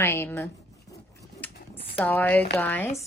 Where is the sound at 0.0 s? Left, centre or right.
Centre.